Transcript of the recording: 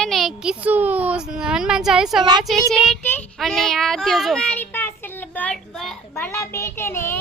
ને કિસુ હનુમાન ચાલીસા વાંચે છે અને આ અત્યારે જો. અમારી પાસે બલા બેટે ને.